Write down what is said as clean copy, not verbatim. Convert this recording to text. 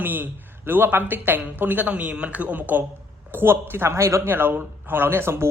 มี หรือว่าปั๊มติ๊กแต่งพวกนี้ก็ต้องมีมันคือองค์ประกอบควบที่ทำให้รถเนี่ยเราของเราเนี่ยสมบูรณ์